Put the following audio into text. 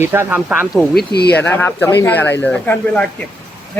ถ้าทำตามถูกวิธีอะนะครับ จะไม่มีอะไรเลย สำคัญเวลาเก็บ